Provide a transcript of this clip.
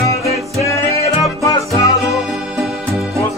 De ser ha pasado.